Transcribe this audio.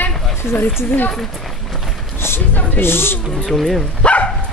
Ils allaient tout d'un coup. Ils sont bien.